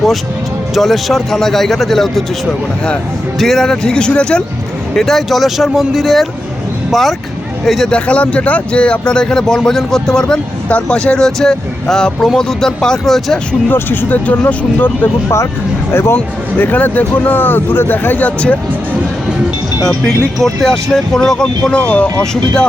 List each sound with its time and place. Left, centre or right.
0.7 s speech: centre
3.3 s speech: centre
4.9 s speech: centre
7.9 s speech: centre
13.7 s speech: left
15.9 s speech: left
16.1 s speech: left
20.1 s speech: centre